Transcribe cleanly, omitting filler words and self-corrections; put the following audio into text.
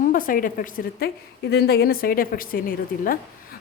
Side effects ಇರುತ್ತೆ. ಇದರಿಂದ ಏನು ಸೈಡ್ ಎಫೆಕ್ಟ್ಸ್ ಏನೂ ಇರೋದಿಲ್ಲ.